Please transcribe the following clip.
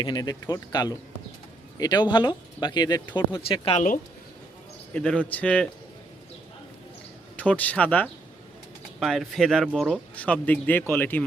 এখানে এদের ঠোঁট কালো, এটাও ভালো। বাকি এদের ঠোঁট হচ্ছে কালো, এদের হচ্ছে ঠোঁট সাদা, পায়ের ফেদার বড়, সব দিক দিয়ে কোয়ালিটি।